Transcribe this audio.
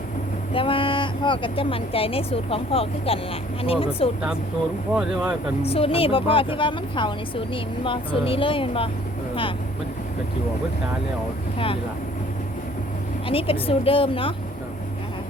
แต่ว่าพ่อก็จะมั่นใจในสูตรของพ่อคือกันล่ะ อันนี้มันสูตร ตามสูตรของพ่อที่ว่ากัน สูตรนี้บ่พ่อที่ว่ามันเข้าในสูตรนี้มันบ่สูตรนี้เลยมันบ่ เออ ค่ะ มันก็สิออกพรรษาแล้ว ค่ะ นี่ล่ะ อันนี้เป็นสูตรเดิมเนาะ ครับ นะคะ